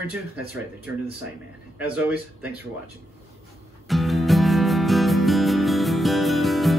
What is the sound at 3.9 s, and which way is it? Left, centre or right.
Music, centre.